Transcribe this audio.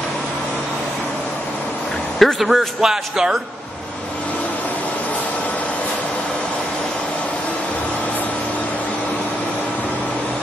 Here's the rear splash guard.